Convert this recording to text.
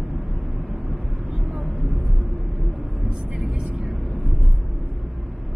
してる景色なの。